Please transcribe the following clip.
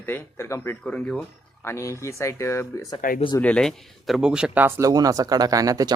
ते तर कंप्लीट करून घेऊ. आणि ही साईट सकाळी भिजवलेलं आहे. तर बघू शकता, असलं उन्हाचा कडाका आहे ना त्याच्या.